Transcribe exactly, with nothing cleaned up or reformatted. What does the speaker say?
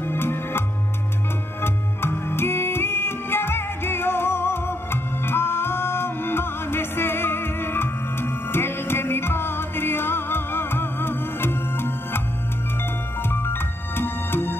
Y qué bello amanecer, el de mi patria.